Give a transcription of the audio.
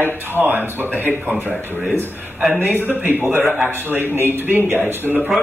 8 times what the head contractor is, and these are the people that are actually need to be engaged in the project.